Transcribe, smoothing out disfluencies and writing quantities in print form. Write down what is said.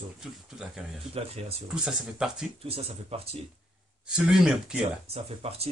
Toute la création. Toute la création. Tout ça, ça fait partie. Tout ça, ça fait partie. C'est lui-même qui est là. Ça fait partie.